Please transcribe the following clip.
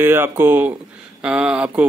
आपको।